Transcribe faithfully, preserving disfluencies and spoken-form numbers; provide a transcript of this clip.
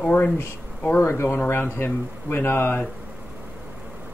Orange aura going around him when uh.